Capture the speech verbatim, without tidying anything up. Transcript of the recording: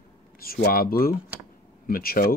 Swablu, Machoke.